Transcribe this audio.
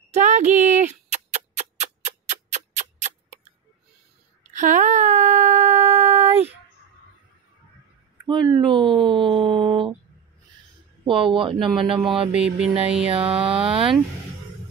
Tagi! Hi! Hello! Wawa naman ang mga baby na yan.